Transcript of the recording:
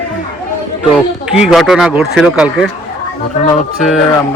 তো কি ঘটনা ঘটছিল কালকে? ঘটনা হচ্ছে আমরা।